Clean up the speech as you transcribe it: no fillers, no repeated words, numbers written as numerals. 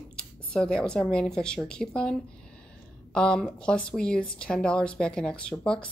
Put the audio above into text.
So that was our manufacturer coupon. Plus we used $10 back in ExtraBux.